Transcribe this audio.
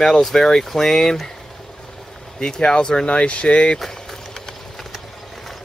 Metal's very clean. Decals are in nice shape.